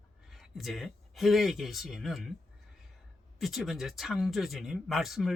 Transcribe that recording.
이제 해외에 계시는 빛의 번제 창조주님 말씀을.